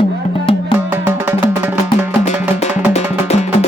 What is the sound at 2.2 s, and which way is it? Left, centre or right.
Music, left.